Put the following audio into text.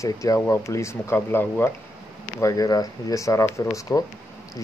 से क्या हुआ, पुलिस मुकाबला हुआ वगैरह, ये सारा फिर उसको।